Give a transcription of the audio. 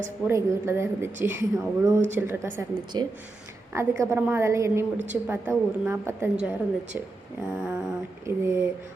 பூரா எங்கள் வீட்டில் தான் இருந்துச்சு. அவ்வளோ சில்லற காசாக இருந்துச்சு. அதுக்கப்புறமா அதெல்லாம் எண்ணி முடித்து பார்த்தா ஒரு 45,000 இருந்துச்சு. இது.